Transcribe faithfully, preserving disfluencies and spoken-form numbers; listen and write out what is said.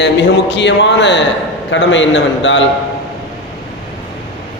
மிக முக்கியமான கடமை என்னவென்றால்,